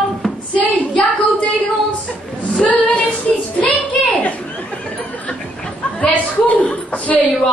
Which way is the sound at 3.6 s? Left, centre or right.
Left.